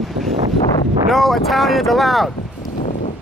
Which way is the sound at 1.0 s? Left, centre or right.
Centre.